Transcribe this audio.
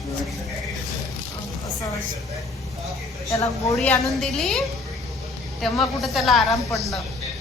असं त्याला गोळी आणून दिली तेव्हा कुठं त्याला आराम पडलं.